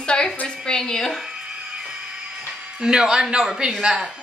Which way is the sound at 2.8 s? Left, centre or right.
Centre.